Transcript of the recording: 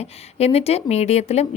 എന്നിട്ട് മീഡിയത്തിലും